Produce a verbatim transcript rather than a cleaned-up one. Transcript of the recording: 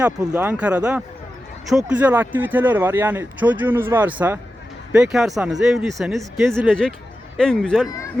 Yapıldı Ankara'da. Çok güzel aktiviteler var. Yani çocuğunuz varsa, bekarsanız, evliyseniz gezilecek en güzel.